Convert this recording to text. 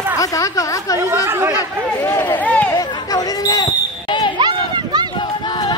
ಹಾಕು ಹಾಕು ಹಾಕು.